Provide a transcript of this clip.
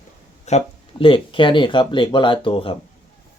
ครับเลขแค่นี้ครับเลขบ่หลายตัวครับ